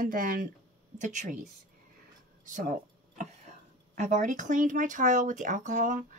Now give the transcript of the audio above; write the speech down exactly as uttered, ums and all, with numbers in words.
And then the trees. So I've already cleaned my tile with the alcohol.